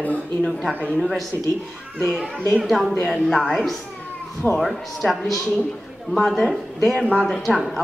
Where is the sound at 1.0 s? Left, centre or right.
Centre.